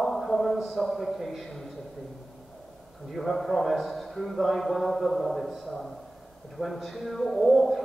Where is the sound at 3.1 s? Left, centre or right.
Centre.